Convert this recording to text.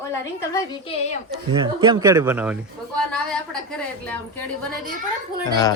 ઓલા રિંકલભાઈ બી કે એમ. હે, કેમ કેડી બનાવવાની? ભગવાન આવે આપણા ઘરે એટલે આમ કેડી બનાવી દેવી પડે ને ફૂલ. હા.